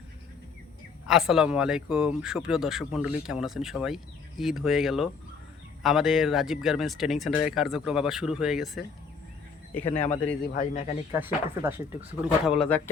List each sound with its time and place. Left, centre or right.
1.0 s speech: centre
10.0 s speech: centre
10.5 s speech: left
11.1 s speech: centre